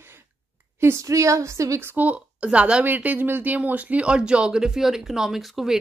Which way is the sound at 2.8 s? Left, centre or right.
Right.